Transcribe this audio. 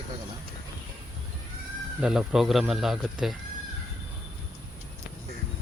ಇಲ್ಲೆಲ್ಲ ಪ್ರೋಗ್ರಾಮ್ ಎಲ್ಲ ಆಗುತ್ತೆ.